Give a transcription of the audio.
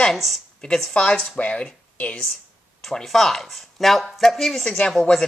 Sense, because 5 squared is 25. Now, that previous example was a